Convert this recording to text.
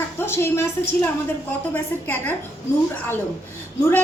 থাকতো। সেই ম্যাচে ছিল আমাদের গত ব্যাচের ক্যাডার নূর আলম। নূর।